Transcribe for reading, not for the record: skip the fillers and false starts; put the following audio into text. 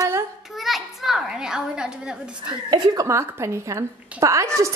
Can we like draw on it? Are we not doing that? We're just tape. If you've got marker pen, you can. But I'd just